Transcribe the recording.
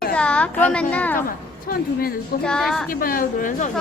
자, 그러면은 잠깐만. 천 두 면 넣고 자. 혼자 시계 방향으로 돌려서.